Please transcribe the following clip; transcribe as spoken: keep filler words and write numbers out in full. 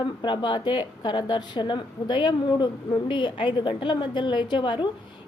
ప్రభాతే కరదర్శనం. ఉదయం మూడు నుండి ఐదు గంటల మధ్యలో లేచేవారు.